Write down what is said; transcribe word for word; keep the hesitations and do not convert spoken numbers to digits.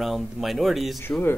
Around minorities. Sure.